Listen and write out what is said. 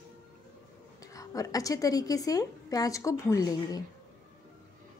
और अच्छे तरीके से प्याज को भून लेंगे।